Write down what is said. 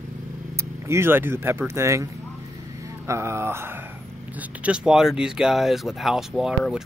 Usually I do the pepper thing. Just watered these guys with house water, which